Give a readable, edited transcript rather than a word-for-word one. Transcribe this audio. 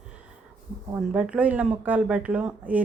ಒಂದು ಬಟ್ಲು ಇಲ್ಲ ಮುಕ್ಕಾಲು ಬಟ್ಲು ಈ.